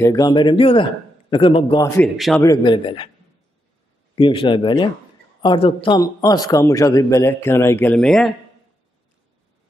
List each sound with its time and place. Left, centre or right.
0.0 s a man's voice: centre
2.0 s a man's voice: centre
2.4 s speech: centre
4.1 s a man's voice: left; by 8.3 s centre